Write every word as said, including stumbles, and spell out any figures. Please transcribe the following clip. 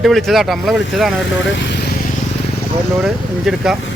വിളിച്ചതാട്ടോ, നമ്മളെ വിളിച്ചതാണ് ഒരു ലോഡ്. അപ്പോൾ ഒരു ലോഡ് ഇഞ്ചി എടുക്കാം.